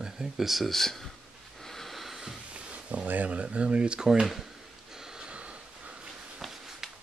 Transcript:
I think this is a laminate. No, maybe it's Corian.